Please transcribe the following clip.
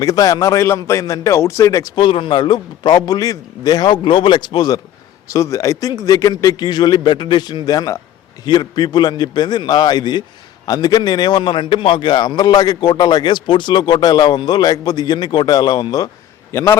మిగతా ఎన్ఆర్ఐలు అంతా ఏంటంటే out side exposure ఉన్న వాళ్ళు probably they have global exposure. So I think they can take usually better decision than here people అని చెప్పేది నా ఇది. అందుకని నేనేమన్నానంటే మాకు అందరిలాగే కోటాలాగే స్పోర్ట్స్లో కోటా ఎలా ఉందో, లేకపోతే ఇవన్నీ కోటా ఎలా ఉందో, ఎన్ఆర్ఐ.